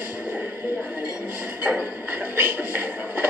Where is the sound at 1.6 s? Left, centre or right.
Right.